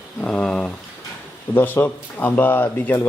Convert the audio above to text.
দর্শক, আমরা বিকাল।